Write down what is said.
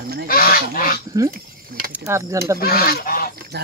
আর ঝালটা দিবি না।